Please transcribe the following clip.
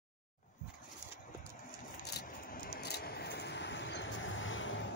(no speech)